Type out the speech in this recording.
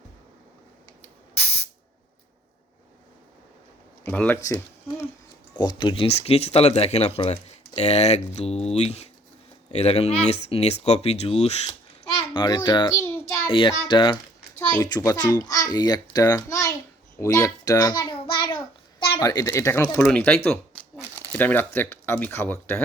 ভালো লাগছে? কত জিনিস কিনেছে তাহলে দেখেন আপনারা। 1 2, এই দেখেন নেসকফি জুস, আর এটা এই একটা, ওই চুপাচুপ, এই একটা, ওই একটা, আর এটা এখনো খোলোনি তাই তো? এটা আমি রাত্রে আমি খাবো একটা। হ্যাঁ।